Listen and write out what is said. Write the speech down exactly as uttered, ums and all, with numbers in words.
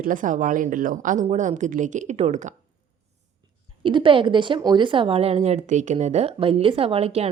സവാള ഉണ്ടല്ലോ, അതും കൂടെ നമുക്കിതിലേക്ക് ഇട്ട് കൊടുക്കാം. ഇതിപ്പോൾ ഏകദേശം ഒരു സവാളയാണ് ഞാൻ എടുത്തേക്കുന്നത്. വലിയ സവാളയ്ക്കാണ്.